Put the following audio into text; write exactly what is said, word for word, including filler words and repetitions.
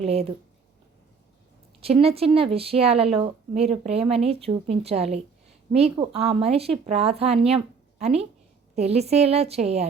లేదు. చిన్న చిన్న విషయాలలో మీరు ప్రేమని చూపించాలి. మీకు ఆ మనిషి ప్రాధాన్యం అని తెలిసేలా చేయాలి.